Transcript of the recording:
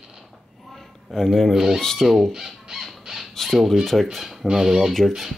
And then it'll still detect another object.